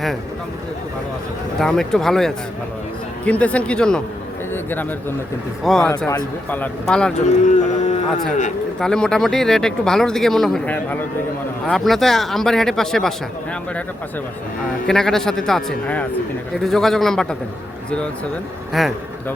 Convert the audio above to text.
হ্যাঁ, মোটামুটি একটু ভালো আছে। দাম একটু ভালোই আছে। হ্যাঁ, ভালো আছে। কিনতেছেন কি জন্য? এই যে গ্রামের জন্য কিনতেছি। ও, আচ্ছা। পালবো, পালার জন্য। পালার জন্য। আচ্ছা, তাহলে মোটামুটি রেট একটু ভালোর দিকে মনে হলো। হ্যাঁ, ভালোর দিকে মনে হয়। আর আপনার তো আমবাড়িহাটের পাশে বাসা? হ্যাঁ, আমার একটা পাশে বাসা। আর কেনাকাটার সাথে তো আছেন? হ্যাঁ, আছে কেনাকাটা। একটু যোগাযোগ নাম্বারটা দেন। 017 হ্যাঁ।